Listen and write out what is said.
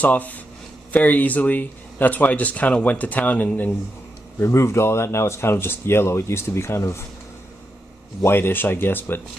Off very easily. That's why I just kind of went to town and removed all that. Now it's kind of just yellow. It used to be kind of whitish, I guess, but